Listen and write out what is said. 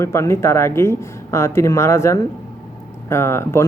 পাননি, তার আগেই তিনি মারা যান।